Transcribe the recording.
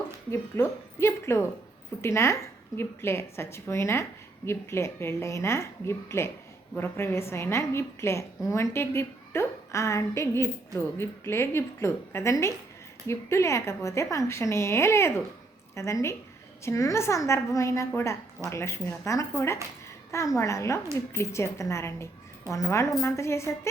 గిఫ్ట్లు గిఫ్ట్లు. పుట్టినా గిఫ్ట్లే, చచ్చిపోయినా గిఫ్ట్లే, పెళ్ళైనా గిఫ్ట్లే, గృహప్రవేశమైనా గిఫ్ట్లే. అంటే గిఫ్ట్, ఆ అంటే గిఫ్ట్లు, గిఫ్ట్లే గిఫ్ట్లు కదండి. గిఫ్ట్ లేకపోతే ఫంక్షనే లేదు కదండి. చిన్న సందర్భమైనా కూడా వరలక్ష్మి వ్రతానికి కూడా తాంబూలాల్లో గిఫ్ట్లు ఇచ్చేస్తున్నారండి. ఉన్నవాళ్ళు ఉన్నంత చేసేస్తే.